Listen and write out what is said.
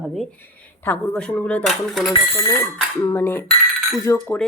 হবে। ঠাকুর বাসনগুলো তখন কোনো রকমে মানে পুজো করে।